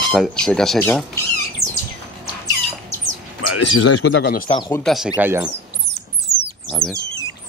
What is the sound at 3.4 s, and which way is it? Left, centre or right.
Speech, left.